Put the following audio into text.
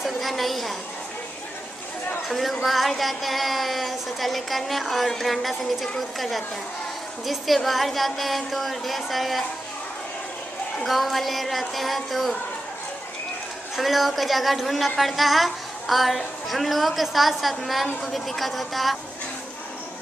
सुविधा नहीं है। हम लोग बाहर जाते हैं शौचालय करने और बरामदा से नीचे कूद कर जाते हैं, जिससे बाहर जाते हैं तो ढेर सारे गांव वाले रहते हैं, तो हम लोगों को जगह ढूंढना पड़ता है और हम लोगों के साथ साथ मैम को भी दिक्कत होता है।